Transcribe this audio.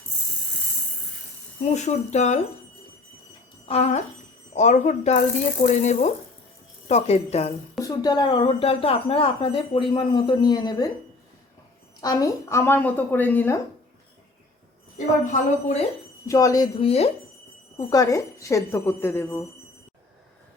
মুসুর ডাল আর অড়হর ডাল দিয়ে করে নেব টকের ডাল। মুসুর ডাল আর অড়হর ডালটা আপনারা আপনাদের পরিমাণ মতো নিয়ে নেবেন, আমি আমার মতো করে নিলাম। এবার ভালো করে জলে ধুয়ে কুকারে সেদ্ধ করতে দেব।